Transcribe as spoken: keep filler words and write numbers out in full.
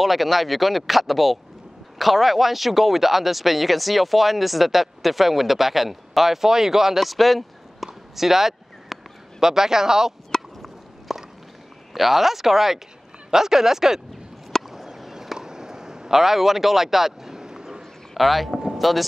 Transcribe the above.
Like a knife, you're going to cut the ball. Correct one should go with the underspin. You can see your forehand, this is the difference with the backhand. All right, forehand, you go underspin. See that? But backhand how? Yeah, that's correct. That's good, that's good. All right, we want to go like that. All right, so this